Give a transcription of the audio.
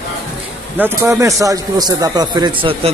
Neto, qual é a mensagem que você dá para a Feira de Santana?